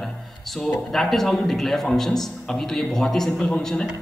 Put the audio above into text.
So that is how you declare functions. अभी तो ये बहुत ही सिंपल फंक्शन है।